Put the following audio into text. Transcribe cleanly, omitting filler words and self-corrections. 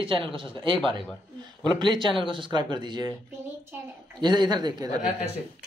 Channel को subscribe, एक बार बोलो, प्लीज चैनल को सब्सक्राइब कर दीजिए। इधर देख के, इधर देख के। ऐसे।